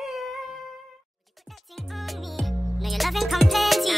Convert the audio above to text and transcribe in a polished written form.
Now your loving come plenty.